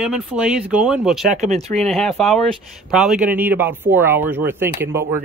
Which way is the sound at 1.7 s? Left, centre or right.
Centre.